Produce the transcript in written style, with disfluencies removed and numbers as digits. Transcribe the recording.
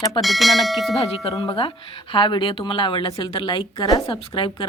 अशा पद्धतीनं नक्कीच भाजी करून बघा. हा व्हिडिओ तुम्हाला आवडला असेल तर लाईक करा, सबस्क्राईब करा.